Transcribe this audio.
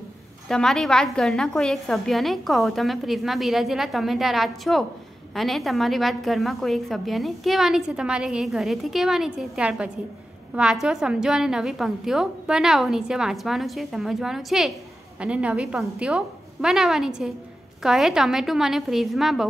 તમારી વાત ઘરના કોઈ એક સભ્યને કહો. તમે ફ્રીજમાં બિરાજેલા ટમેટા રાજ છો અને તમારી વાત ઘરમાં કોઈ એક સભ્યને કહેવાની છે, તમારે એ ઘરેથી કહેવાની છે. ત્યાર પછી વાંચો, સમજો અને નવી પંક્તિઓ બનાવો. નીચે વાંચવાનું છે, સમજવાનું છે અને નવી પંક્તિઓ બનાવવાની છે. કહે, ટમેટું મને ફ્રીજમાં બહુ.